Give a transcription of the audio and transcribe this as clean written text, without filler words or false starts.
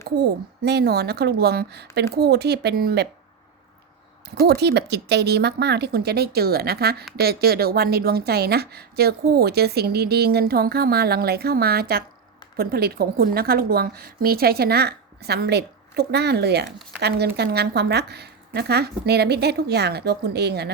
คู่แน่นอนนะคะลูกดวงเป็นคู่ที่เป็นแบบ คู่ที่แบบจิตใจดีมากๆ ที่คุณจะได้เจอนะคะเจอ the one ในดวงใจนะ เจอคู่เจอสิ่งดีๆ เงินทองเข้ามาหลั่งไหลเข้ามาจากผลผลิตของคุณนะคะ ลูกดวงมีชัยชนะสำเร็จทุกด้านเลยอ่ะการเงินการงานความรักนะคะเนรมิตได้ทุกอย่างอะตัวคุณเองอะนะ